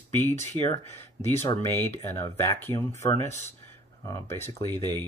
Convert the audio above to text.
Beads here, these are made in a vacuum furnace. Basically, they